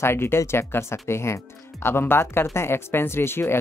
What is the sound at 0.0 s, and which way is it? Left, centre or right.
Speech, left.